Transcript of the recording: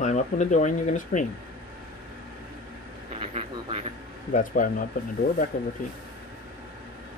Climb up on the door and you're going to scream. That's why I'm not putting the door back over to you.